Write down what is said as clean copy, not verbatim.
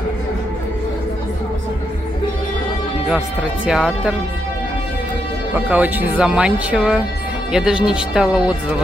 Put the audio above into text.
Гастротеатр. Пока очень заманчиво. Я даже не читала отзывы.